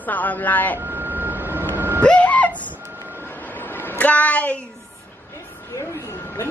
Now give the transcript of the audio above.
I'm like, bitch! Guys. It's scary.